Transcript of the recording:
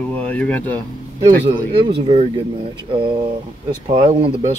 You're going to have to. It was a very good match. It's probably one of the best.